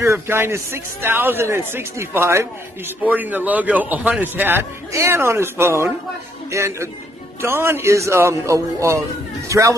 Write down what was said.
Of Kindness 6065. He's sporting the logo on his hat and on his phone. And Don is a travel.